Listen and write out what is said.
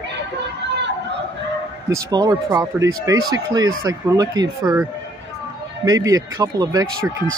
The smaller properties, basically it's like we're looking for maybe a couple of extra